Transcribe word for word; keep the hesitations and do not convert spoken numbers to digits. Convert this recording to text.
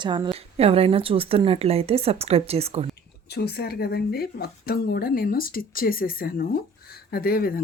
Channel ఎవరైనా చూస్తున్నట్లయితే subscribe చేసుకోండి. చూశారు కదండి, మొత్తం కూడా నేను స్టిచ్ చేసేసాను. అదేవిధంగా.